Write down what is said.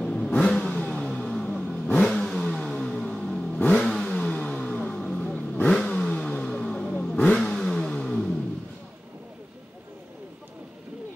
(no speech)